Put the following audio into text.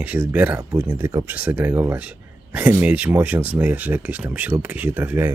Niech się zbiera, a później tylko przesegregować. Mieć mosiądz, no jeszcze jakieś tam śrubki się trafiają.